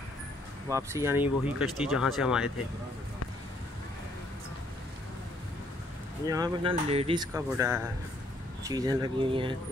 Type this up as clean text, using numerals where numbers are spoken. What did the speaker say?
वापसी यानी वही कश्ती जहाँ से हम आए थे। यहाँ पे ना लेडीज़ का बड़ा है, चीज़ें लगी हुई हैं।